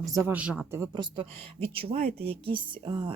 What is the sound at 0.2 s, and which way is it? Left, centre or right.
Speech, centre.